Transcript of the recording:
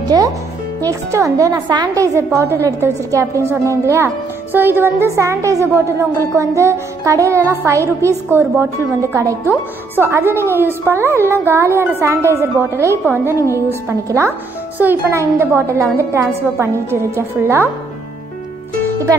Next வந்து நான் sanitiser பாட்டில் எடுத்து வச்சுருக்கேன் அப்படின்னு சொன்னேன் இல்லையா? ஸோ இது வந்து சானிடைசர் பாட்டில் உங்களுக்கு வந்து கடையிலலாம் 5 ருபீஸ்க்கு ஒரு பாட்டில் வந்து கிடைக்கும். ஸோ அது நீங்கள் யூஸ் பண்ணலாம். இல்லைனா காலியான சானிடைசர் பாட்டிலே இப்போ வந்து நீங்கள் யூஸ் பண்ணிக்கலாம். ஸோ இப்போ நான் இந்த பாட்டிலில் வந்து ட்ரான்ஸ்ஃபர் பண்ணிட்டு இருக்கேன் ஃபுல்லாக. இப்போ.